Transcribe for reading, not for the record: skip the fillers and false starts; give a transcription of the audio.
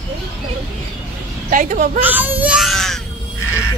তাই তো বাবা।